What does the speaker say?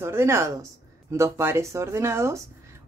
Ordenados. Dos pares ordenados.